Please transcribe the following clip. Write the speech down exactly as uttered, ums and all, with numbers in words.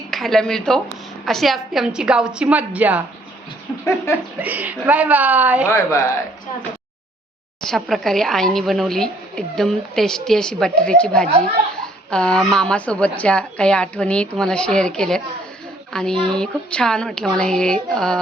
खायला मिळतो. अशी असते आमची गावची मज्जा. Bye bye. Bye bye. अशा प्रकारे आईने बनवली एकदम टेस्टी अशी बटाट्याची भाजी. अं, मामासोबतच्या काही आठवणी तुम्हाला शेअर केल्या आणि खूप छान वाटलं मला हे. अं,